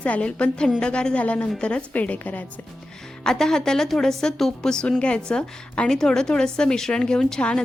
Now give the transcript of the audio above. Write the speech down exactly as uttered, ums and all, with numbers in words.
चालेल, पण थंडगार झाल्यानंतरच पेढे करायचे. आता हाताला थोडंसं तूप पुसून घ्यायचं आणि थोडं थोडंसं मिश्रण घेऊन छान.